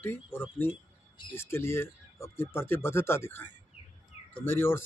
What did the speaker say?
और अपनी इसके लिए अपनी प्रतिबद्धता दिखाएं। तो मेरी ओर।